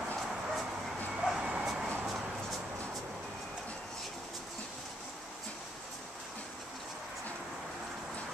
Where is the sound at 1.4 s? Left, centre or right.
Centre.